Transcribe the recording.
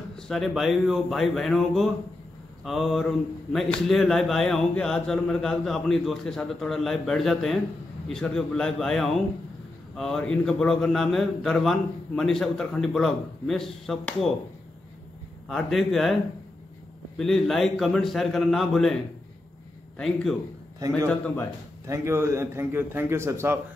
सारे भाई बहनों को। और मैं इसलिए लाइव आया हूँ कि आज चलो मैंने कहा तो अपनी दोस्त के साथ थोड़ा लाइव बैठ जाते हैं, इस करके लाइव आया हूँ। और इनका ब्लॉग का नाम है दरबान मनीषा उत्तराखंडी ब्लॉग। मैं सबको हार्दिक है, please like comment share करना ना भूलें। Thank you. मैं चलता हूँ, bye. Thank you, thank you, thank you chef साहब।